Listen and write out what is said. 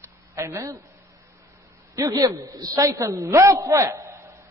Amen. You give Satan no threat.